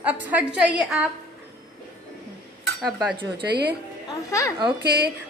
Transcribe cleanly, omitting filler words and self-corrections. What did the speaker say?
अब हट जाइए आप, अब बाजू हो जाइए। ओके।